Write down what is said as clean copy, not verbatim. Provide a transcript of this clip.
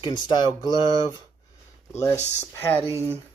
Style glove, less padding.